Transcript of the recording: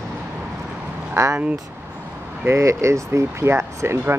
And here is the piazza in front.